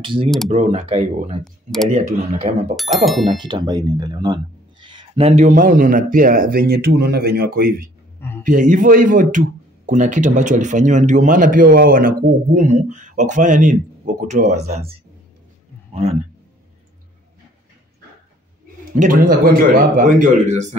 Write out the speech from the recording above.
Vitu zingine bro, unakaa hivyo unaangalia tu unaona kama hapa kuna kitu ambayo inaendelea, unaona? Na ndio maana unaona pia venye tu unaona venye wako hivi. Pia hivyo hivyo tu kuna kitu ambacho walifanyiwa, ndio maana pia wao wanakuwa ugumu wa kufanya nini? Wa kutoa wazazi. Unaona? Ndio tunaweza kuwa tuko hapa. Wengi waliuliza sana.